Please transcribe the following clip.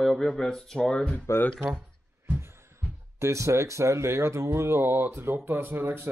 Jeg er ved at vaske tøj i mit badekar. Det ser ikke særlig lækkert ud, og det lugter altså heller ikke.